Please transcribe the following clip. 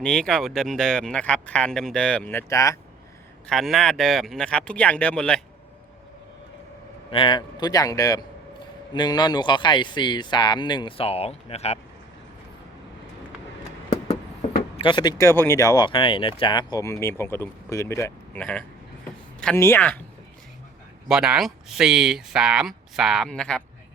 นี้ก็เดิมๆนะครับคานเดิมๆนะจ๊ะ คานหน้าเดิมนะครับ ทุกอย่างเดิมหมดเลย นะฮะทุกอย่างเดิม1นหนูขอไข่4312นะครับ ก็สติกเกอร์พวกนี้เดี๋ยวออกให้นะจ๊ะผมมีผมกระดุมพื้นไปด้วยนะฮะ คันนี้อ่ะ เบาะหนัง433นะครับ